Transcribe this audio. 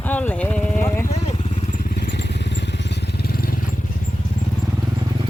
เอาแหละ